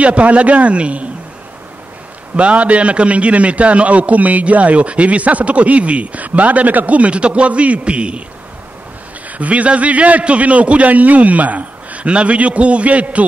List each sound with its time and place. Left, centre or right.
0.0 s a man's voice: right
2.3 s a man's voice: right
9.4 s a man's voice: right